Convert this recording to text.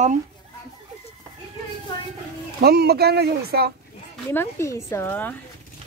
Ma'am, magkano yung isa? 5 piso.